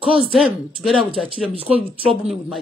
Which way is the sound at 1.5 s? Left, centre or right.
Right.